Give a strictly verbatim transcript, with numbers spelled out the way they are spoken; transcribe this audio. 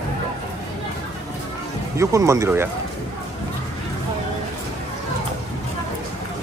यो कुन मन्दिर हो यार?